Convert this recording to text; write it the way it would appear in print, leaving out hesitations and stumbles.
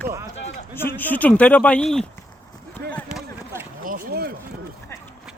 슛 좀 때려봐 이.